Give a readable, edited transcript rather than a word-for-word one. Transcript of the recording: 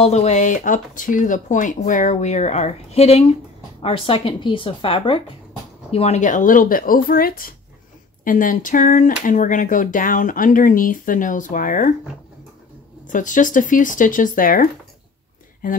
All the way up to the point where we are hitting our second piece of fabric. You want to get a little bit over it and then turn, and we're going to go down underneath the nose wire. So it's just a few stitches there. And then